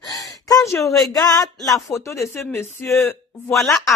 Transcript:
Quand je regarde la photo de ce monsieur, voilà.